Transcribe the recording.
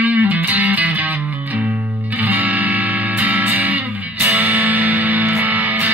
(no speech)